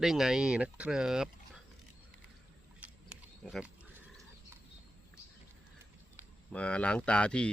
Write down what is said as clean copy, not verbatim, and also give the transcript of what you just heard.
ได้ไงนะครับ มาล้างตาที่